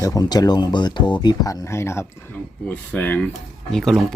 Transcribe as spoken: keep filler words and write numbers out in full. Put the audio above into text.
ดี๋ยวผมจะลงเบอร์โทรพี่พันธ์ให้นะครับ หลวงปู่แสง นี่ก็หลวง